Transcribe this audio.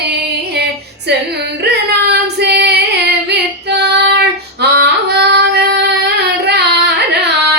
சென்று நாம் சேவித்தாள் ஆவாராய்.